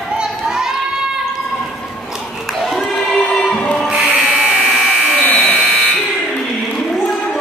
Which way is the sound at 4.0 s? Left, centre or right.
Right.